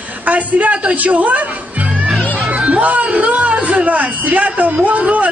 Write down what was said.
А свято чого? Морозива! Свято Морозива!